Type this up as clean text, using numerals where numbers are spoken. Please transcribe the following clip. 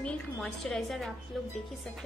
Milk moisturiser आप लोग देख ही सकते।